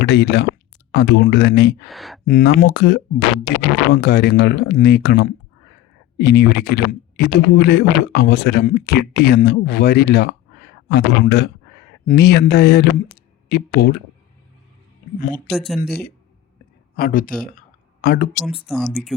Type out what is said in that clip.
ഇവിടെയില്ല. അതുകൊണ്ട് തന്നെ നമുക്ക് ബുദ്ധിപൂർവം കാര്യങ്ങൾ നീക്കണം. ഇനിയൊരിക്കലും ഇതുപോലെ ഒരു അവസരം കിട്ടിയെന്ന് വരില്ല. അതുകൊണ്ട് നീ എന്തായാലും ഇപ്പോൾ മുത്തച്ഛന്റെ അടുത്ത് അടുപ്പം സ്ഥാപിക്കുക.